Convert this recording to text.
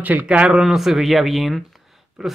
El carro no se veía bien, pero